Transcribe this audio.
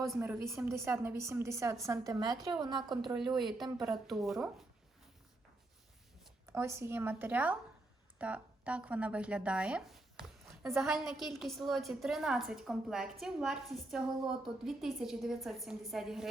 Розміру 80 на 80 см. Вона контролює температуру. Ось її матеріал. Та так вона виглядає. Загальна кількість лотів 13 комплектів. Вартість цього лоту 2970 гривень.